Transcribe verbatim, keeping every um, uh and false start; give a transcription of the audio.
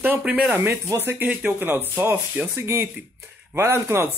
Então, primeiramente, você que hateou o canal do Soft, é o seguinte, vai lá no canal do